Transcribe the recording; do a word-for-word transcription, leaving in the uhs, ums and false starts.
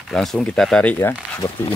Langsung kita tarik ya, seperti ini.